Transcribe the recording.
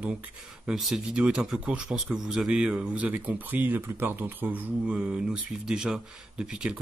Donc même si cette vidéo est un peu courte, je pense que vous avez compris, la plupart d'entre vous nous suivent déjà depuis quelques